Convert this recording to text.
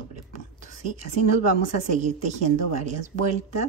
Doble punto, ¿sí? Así nos vamos a seguir tejiendo varias vueltas.